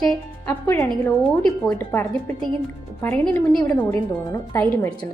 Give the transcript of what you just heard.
പക്ഷേ അപ്പോഴാണെങ്കിൽ ഓടിപ്പോയിട്ട് പറഞ്ഞപ്പോഴത്തേക്കും പറയുന്നതിന് മുന്നേ ഇവിടെ നിന്ന് ഓടിയെന്ന് തോന്നുന്നു, തൈര് മേടിച്ചിട്ടുണ്ട്.